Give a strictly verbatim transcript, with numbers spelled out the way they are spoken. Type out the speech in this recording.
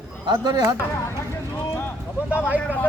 হাত ধরে হাত।